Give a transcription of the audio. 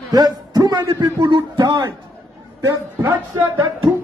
There's too many people who died. There's bloodshed that took